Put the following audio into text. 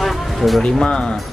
25.